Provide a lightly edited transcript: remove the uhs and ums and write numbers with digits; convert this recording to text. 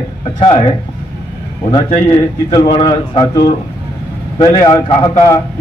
अच्छा है, होना चाहिए। चितलवाना सांचौर पहले कहा था।